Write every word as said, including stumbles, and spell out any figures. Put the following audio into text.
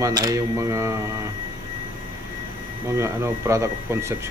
Ay yung mga mga ano, product of conception.